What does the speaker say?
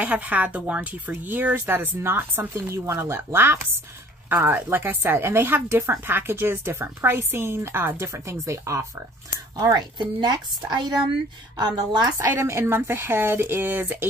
I have had the warranty for years. That is not something you want to let lapse. Like I said, and they have different packages, different pricing, different things they offer. All right, the next item, the last item in Month Ahead is a